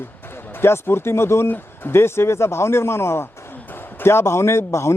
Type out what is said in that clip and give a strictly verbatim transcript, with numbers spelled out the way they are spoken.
त्या स्फूर्तीमधून देशसेवेचा भाव निर्माण व्हावा, त्या भावने भावने.